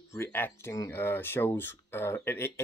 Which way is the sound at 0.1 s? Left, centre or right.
Left.